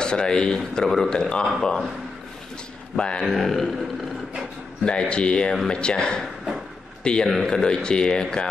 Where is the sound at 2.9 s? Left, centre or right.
Centre.